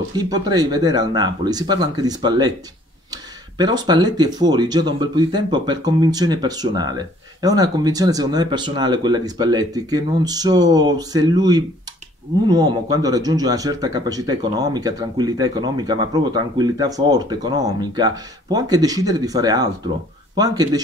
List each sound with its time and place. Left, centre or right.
0.1 s a man's voice: centre